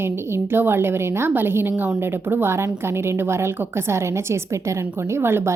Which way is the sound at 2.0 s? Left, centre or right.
Right.